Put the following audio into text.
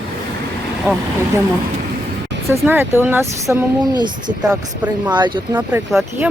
О, йдемо. Це, знаєте, у нас в самому місті так сприймають. От, наприклад, є